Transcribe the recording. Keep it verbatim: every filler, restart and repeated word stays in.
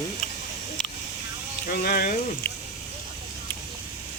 Ngon.